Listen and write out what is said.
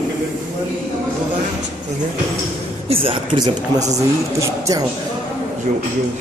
Exato, por exemplo, começas aí e depois tchau. E eu.